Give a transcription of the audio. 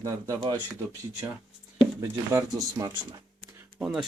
Nadawała się do picia. Będzie bardzo smaczna. Ona